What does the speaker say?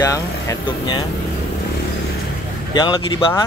Head tube-nya. Yang lagi dibahas.